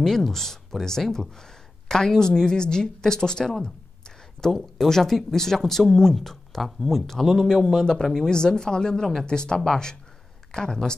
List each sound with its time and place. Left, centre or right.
0.0 s speech: centre